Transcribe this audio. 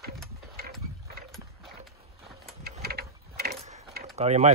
Kali mai.